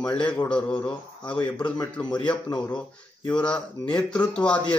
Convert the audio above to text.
ಮಳ್ಳೇಗೌಡರವರು ಹಾಗೂ ಹೆಬ್ರದ ಮೆಟ್ಲು ಮರಿಯಪ್ಪನವರು ಇವರ ನೇತೃತ್ವಾದಿಯಲ್ಲಿ.